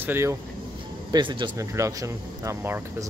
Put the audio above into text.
Video, basically just an introduction. I'm Mark, this is